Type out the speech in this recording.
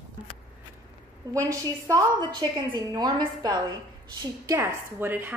When she saw the chicken's enormous belly, she guessed what had